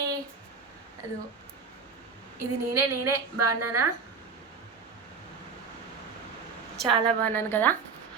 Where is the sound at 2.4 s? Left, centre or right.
Right.